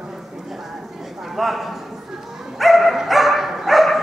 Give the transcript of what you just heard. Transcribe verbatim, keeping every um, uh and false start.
Good luck.